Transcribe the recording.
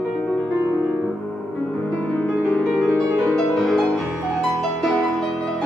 (no speech)